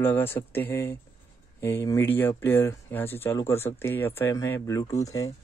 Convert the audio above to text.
लगा सकते हैं, ये मीडिया प्लेयर यहाँ से चालू कर सकते हैं, FM है, ब्लूटूथ है।